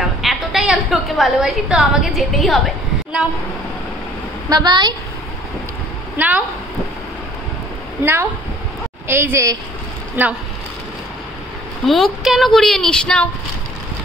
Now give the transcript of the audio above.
এতটাই আমি ওকে ভালোবাসি, তো আমাকে যেতেই হবে। নাও বাবাই, নাও নাও, এই যে নাও, মুখ কেন ঘুরিয়ে নিস, নাও।